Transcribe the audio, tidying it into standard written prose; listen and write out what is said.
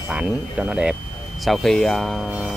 Ảnh cho nó đẹp. Sau khi.